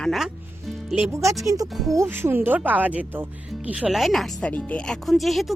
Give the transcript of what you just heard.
আনা লেবু গাছ কিন্তু খুব সুন্দর পাওয়া যেত কিশলয় নার্সারিতে। এখন যেহেতু